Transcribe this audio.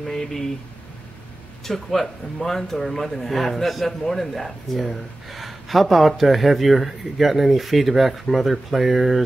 Maybe took what, a month or a month and a half, not more than that. So. Yeah. How about have you gotten any feedback from other players?